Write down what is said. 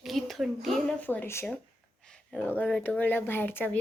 की थंडी आहे ना फर्श. हे बघा, मी तुम्हाला बाहेरचा व्ह्यू.